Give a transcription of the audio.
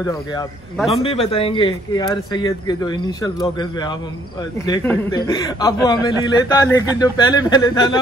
जाओगे आप। हम भी बताएंगे कि यार सैयद के जो इनिशियल ब्लॉगर्स में आप हम देख सकते हैं। अब वो हमें नहीं लेता, लेकिन जो पहले पहले था ना।